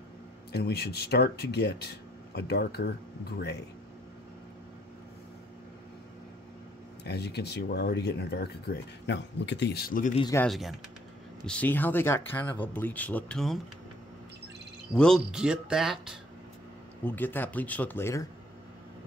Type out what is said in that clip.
And we should start to get a darker gray. As you can see, we're already getting a darker gray. Now, look at these. Look at these guys again. You see how they got kind of a bleached look to them? We'll get that. We'll get that bleached look later.